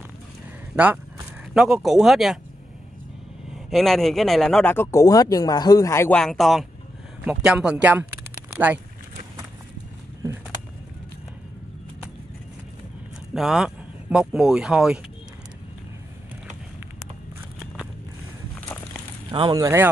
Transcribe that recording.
Đó, nó có củ hết nha. Hiện nay thì cái này là nó đã có củ hết nhưng mà hư hại hoàn toàn 100%. Đây. Đó, bốc mùi hôi. Đó, mọi người thấy không?